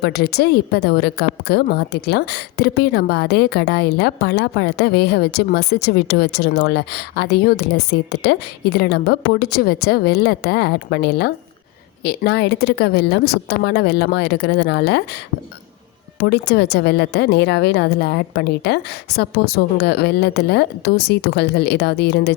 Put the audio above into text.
பட்டுருச்சு. இப்போ அதை ஒரு கப்புக்கு மாற்றிக்கலாம். திருப்பி நம்ம அதே கடாயில் பலாப்பழத்தை வேக வச்சு மசிச்சு விட்டு வச்சுருந்தோம்ல, அதையும் இதில் சேர்த்துட்டு இதில் நம்ம பொடிச்சு வச்ச வெல்லத்தை ஆட் பண்ணிடலாம். நான் எடுத்திருக்க வெல்லம் சுத்தமான வெல்லமாக இருக்கிறதுனால பொடிச்சு வச்ச வெல்லத்தை நேராகவே நான் அதில் ஆட் பண்ணிட்டேன். சப்போஸ் உங்கள் வெல்லத்தில் தூசி துகள்கள் ஏதாவது இருந்துச்சு.